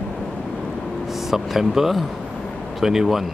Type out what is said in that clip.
September 21.